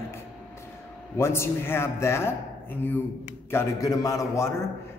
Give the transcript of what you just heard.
Once you have that and you got a good amount of water,